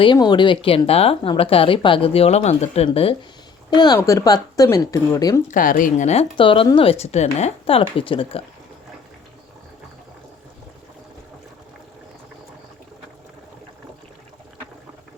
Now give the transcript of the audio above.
കറി മൂടി വെക്കണ്ട, നമ്മുടെ കറി പകുതിയോളം വന്നിട്ടുണ്ട്. ഇനി നമുക്കൊരു 10 മിനിറ്റും കൂടിയും കറി ഇങ്ങനെ തുറന്ന് വെച്ചിട്ട് തന്നെ തിളപ്പിച്ചെടുക്കാം.